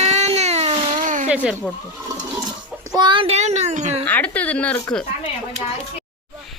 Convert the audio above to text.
சரி சரி, போட்டு. அடுத்தது இன்னும் இருக்கு.